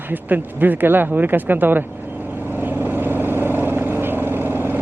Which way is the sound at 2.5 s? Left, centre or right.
Right.